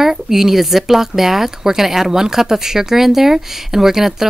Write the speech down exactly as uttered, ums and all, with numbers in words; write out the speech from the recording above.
You need a Ziploc bag. We're gonna add one cup of sugar in there, and we're gonna throw